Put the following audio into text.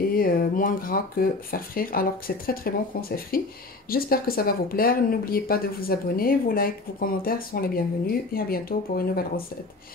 Et moins gras que faire frire, alors que c'est très très bon quand c'est frit. J'espère que ça va vous plaire. N'oubliez pas de vous abonner, vos likes, vos commentaires sont les bienvenus et à bientôt pour une nouvelle recette.